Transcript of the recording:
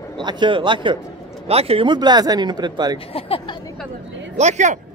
Lachen, lachen. Lachen, je moet blij zijn in een pretpark. Ik was aan het lezen. Lachen!